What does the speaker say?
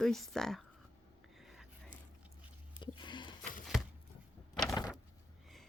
또 있어요.